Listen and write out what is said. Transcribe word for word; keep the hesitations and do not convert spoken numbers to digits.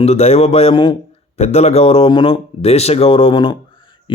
ముందు దైవ భయము, పెద్దల గౌరవమును, దేశ గౌరవమును.